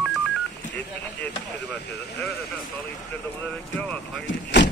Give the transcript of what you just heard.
72-77 merkeze. Evet efendim, sağlık ekipleri de burada bekliyor ama aile.